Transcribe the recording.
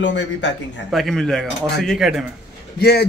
में भी पैकिंग है, पैकिंग मिल जाएगा। और सर ये क्या आइटम है? ये?